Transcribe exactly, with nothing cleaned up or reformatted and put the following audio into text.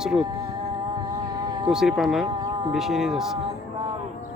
স্রোত কচুরি পানা বেশি নিয়ে যাচ্ছে।